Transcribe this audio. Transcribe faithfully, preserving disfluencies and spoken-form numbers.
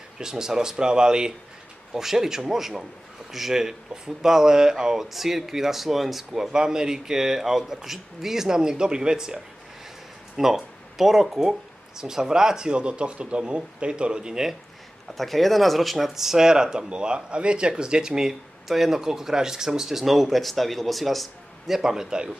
Že sme sa rozprávali o všeličom možnom. Akože o futbale a o cirkvi na Slovensku a v Amerike a o akože významných dobrých veciach. No, po roku som sa vrátil do tohto domu, tejto rodine, a taká jedenásťročná dcéra tam bola. A viete, ako s deťmi, to je jedno koľkokrát, vždy sa musíte znovu predstaviť, lebo si vás nepamätajú.